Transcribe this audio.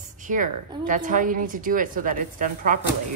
Here, that's how you need to do it so that it's done properly.